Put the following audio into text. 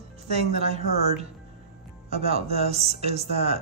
Thing that I heard about this is that